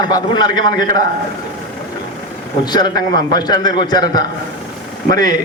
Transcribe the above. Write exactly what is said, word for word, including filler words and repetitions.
పదకొండున్నరకి మనకి ఇక్కడ వచ్చారట, బస్ స్టాండ్ దగ్గరికి వచ్చారట. మరి.